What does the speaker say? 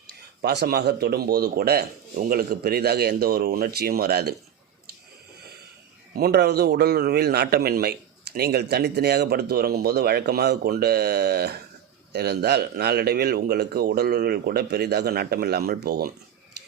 பாசமாக தொடும்போது கூட உங்களுக்கு பெரிதாக எந்த ஒரு உணர்ச்சியும் வராது. மூன்றாவது, உடலுறவில் நாட்டமின்மை. நீங்கள் தனித்தனியாக படுத்து உறங்கும்போது வழக்கமாக கொண்டு இருந்தால் நாளடைவில் உங்களுக்கு உடலுறவில் கூட பெரிதாக நாட்டமில்லாமல் போகும்.